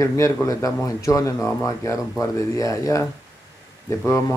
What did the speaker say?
El miércoles estamos en Chone, nos vamos a quedar un par de días allá. Después vamos